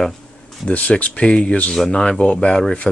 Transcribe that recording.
The 6P uses a 9-volt battery for